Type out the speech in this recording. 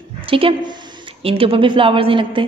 ठीक है, इनके ऊपर भी फ्लावर्स नहीं लगते।